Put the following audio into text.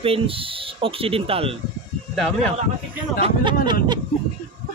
Philippines Occidental. Dami ah. Dami naman nun.